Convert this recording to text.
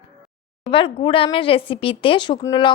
এবার গুড় আমের রেসিপিতে শুকনো।